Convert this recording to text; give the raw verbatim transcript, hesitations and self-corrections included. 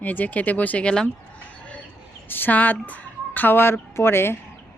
এই যে খেতে বসে গেলাম। স্বাদ খাওয়ার পরে।